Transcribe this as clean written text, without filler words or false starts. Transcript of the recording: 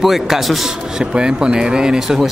De casos se pueden poner en estos?